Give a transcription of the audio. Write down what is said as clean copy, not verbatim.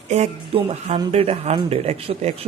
একদম 100-এ 100, 100-তে 100।